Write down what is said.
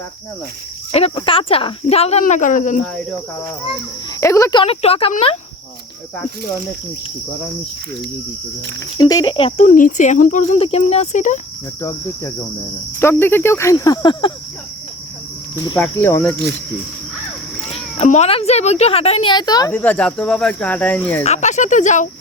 না না, এটা কাঁচা ডাল রান্না করার জন্য। না, এটাও কালার হয় না। এগুলো কি অনেক টক আম না? হ্যাঁ, পাকলে অনেক মিষ্টি, কড়া মিষ্টি ওই যে দিতে হয়। কিন্তু এটা এত নিচে এখন পর্যন্ত কেমনে আছে এটা? না, টক দেখে কেউ নেয় না। টক দেখে কেউ খায় না। কিন্তু পাকলে অনেক মিষ্টি। মরার যাইবো, একটু হাঁটাই নিয়ে আয় তো। আবিবা যা তো বাবা, একটু হাঁটায় নিয়ে আয়। আপার সাথে যাও।